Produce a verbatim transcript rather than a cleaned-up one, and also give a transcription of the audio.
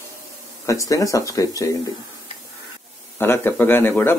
ఖచ్చితంగా సబ్స్క్రైబ్ చేయండి. అలా తిప్పగానే కూడా.